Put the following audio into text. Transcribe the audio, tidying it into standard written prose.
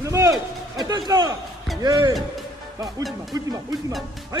Una más. ¡Ataca! Bien. Va, última, última, última. Ahí.